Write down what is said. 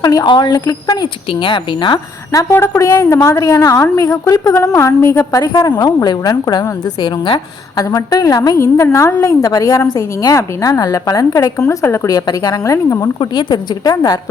பண்ணி ஆல்னு கிளிக் பண்ணி வச்சுக்கிட்டீங்க அப்படின்னா நான் போடக்கூடிய இந்த மாதிரியான ஆன்மீக குறிப்புகளும் ஆன்மீக பரிகாரங்களும் உங்களை உடனுக்குடன் வந்து சேருங்க. அது மட்டும் இல்லாமல் இந்த நாளில் இந்த பரிகாரம் செய்தீங்க அப்படின்னா நல்ல பலன் கிடைக்கும்னு சொல்லக்கூடிய பரிகாரங்களை நீங்கள் முன்கூட்டியே தெரிஞ்சுக்கிட்டு அந்த